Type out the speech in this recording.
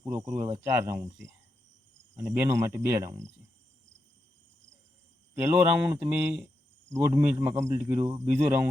પૂરો કરવો એવા ચાર રાઉન્ડ છે અને બહેનો માટે બે રાઉન્ડ છે. પહેલો રાઉન્ડ તમે 1.5 મિનિટમાં કમ્પ્લીટ કર્યો, બીજો રાઉન્ડ.